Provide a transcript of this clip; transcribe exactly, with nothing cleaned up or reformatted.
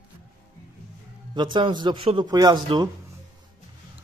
Wracając do przodu pojazdu,